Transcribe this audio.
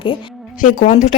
সেই গন্ধটা।